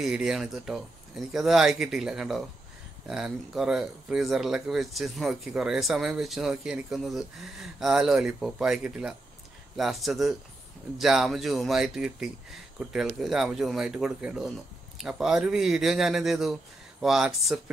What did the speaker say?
Video ആണിത് കേട്ടോ. എനിക്കത് ആയി കിട്ടിയില്ല കണ്ടോ. ഞാൻ കുറേ ഫ്രീസറിലൊക്കെ വെച്ച് നോക്കി, കുറേ സമയം വെച്ച് നോക്കി, എനിക്കൊന്നത് ആ ലോലിപോപ്പ് ആയി കിട്ടില്ല. ലാസ്റ്റ് അത് ജാമ് ജൂമായിട്ട് കിട്ടി. കുട്ടികൾക്ക് ജാമ് ജൂമായിട്ട് കൊടുക്കേണ്ടി വന്നു. അപ്പോൾ ആ ഒരു വീഡിയോ ഞാൻ എന്ത് ചെയ്തു, വാട്സപ്പിൽ.